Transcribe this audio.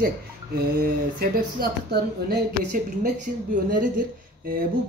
Sebepsiz atıkların öne geçebilmek için bir öneridir. Bu.